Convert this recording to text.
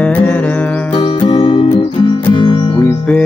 Better. We.